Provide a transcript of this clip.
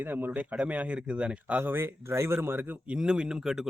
நம்மளுடைய கடமையாக இருக்குது தானே. ஆகவே டிரைவர்மாருக்கு இன்னும் இன்னும் கேட்டுக்கொள்.